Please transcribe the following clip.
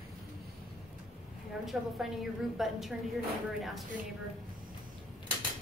If you're having trouble finding your root button, turn to your neighbor and ask your neighbor.